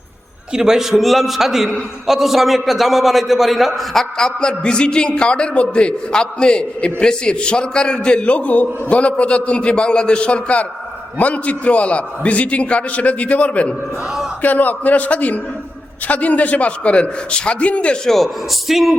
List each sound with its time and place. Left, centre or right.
0.5 s a man's voice: centre
4.2 s a man's voice: centre
18.0 s a man's voice: centre